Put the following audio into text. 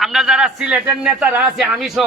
আমরা যারা সিলেটের নেতারা আছি, আমি সহ।